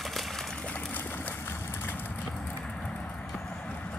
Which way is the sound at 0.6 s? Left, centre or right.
Left.